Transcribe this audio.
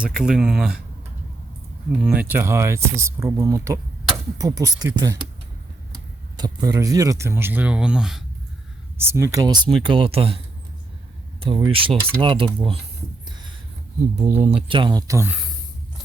Заклинена, не тягається. Спробуємо то попустити та перевірити. Можливо, воно смикало, смикало та вийшло з ладу, бо було натягнуто.